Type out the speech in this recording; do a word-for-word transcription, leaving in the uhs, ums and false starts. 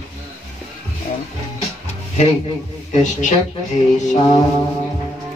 Ayan. Hey, test check, hey sound.